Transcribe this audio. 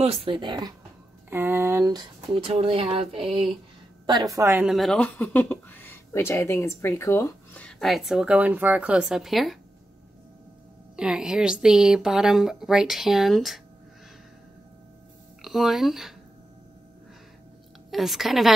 Mostly there. And we totally have a butterfly in the middle, which I think is pretty cool. All right, so we'll go in for our close-up here. All right, here's the bottom right hand one. This kind of